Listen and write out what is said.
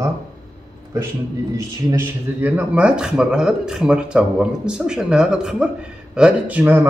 باش يجينا الشهده ديالنا مع تخمر، راه غادي تخمر حتى هو، ما تنساوش انها غتخمر، غادي تجمع.